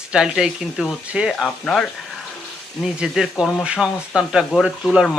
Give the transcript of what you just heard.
স্টাইলটাই কিন্তু হচ্ছে আপনার নিজেদের কর্মসংস্থানটা গড়ে তোলার।